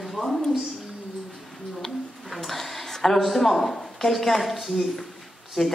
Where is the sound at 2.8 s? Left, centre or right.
Centre.